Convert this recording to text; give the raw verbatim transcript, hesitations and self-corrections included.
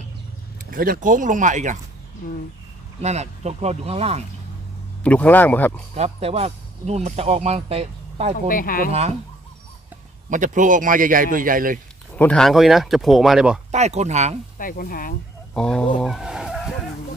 เขายังโค้งลงมาอีกอ่ะ อืม นั่นน่ะช่องคลอดอยู่ข้างล่าง อยู่ข้างล่างบ่ครับ ครับ แต่ว่านู่นมันจะออกมาแต่ใต้โคนโคนหาง มันจะโผล่ออกมาใหญ่ๆตัวใหญ่เลย ต้นหางเขาอีกนะ จะโผล่มาเลยบ่ ใต้โคนหาง ใต้คนหาง อ๋อ อืม